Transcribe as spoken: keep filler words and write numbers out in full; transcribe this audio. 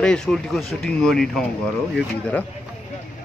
सोल्टीको shooting गर्ने ठाउँ घर हो यो भित्र।